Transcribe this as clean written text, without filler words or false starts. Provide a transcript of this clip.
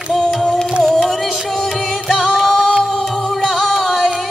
মোর সুরে দাও।